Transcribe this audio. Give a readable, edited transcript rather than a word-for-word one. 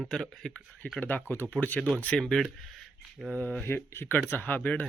नंतर इकडं दाखवतो पुढचे दोन सेम बेड. हे इकडचा हा बेड.